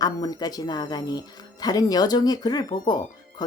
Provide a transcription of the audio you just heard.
앞문까지 나아가니 다른 여종이 그를 보고.